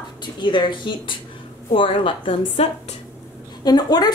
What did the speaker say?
To either heat or let them set. In order